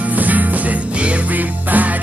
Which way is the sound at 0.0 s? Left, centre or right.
Right.